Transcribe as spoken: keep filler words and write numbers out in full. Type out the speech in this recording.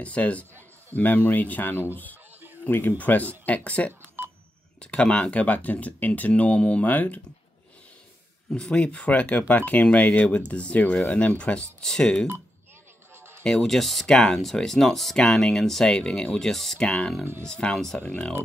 It says memory channels. We can press exit to come out and go back into, into normal mode. If we pre-, go back in radio with the zero and then press two, it will just scan. So it's not scanning and saving, it will just scan, and it's found something there.